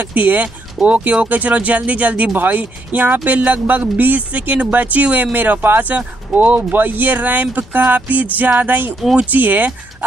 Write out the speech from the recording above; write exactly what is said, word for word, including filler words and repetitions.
सकती है। Okay okay चलो जल्दी जल्दी भाई, यहाँ पे लगभग बीस सेकंड बचे हुए हैं मेरे पास। ओ भाई ये रैंप काफ़ी ज़्यादा ही ऊंची है।